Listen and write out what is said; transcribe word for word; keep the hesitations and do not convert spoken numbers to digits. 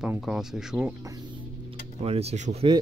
Pas encore assez chaud. On va laisser chauffer.